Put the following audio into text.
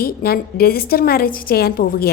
ഞാൻ register marriage ചെയ്യാൻ പോവുകയാണ്.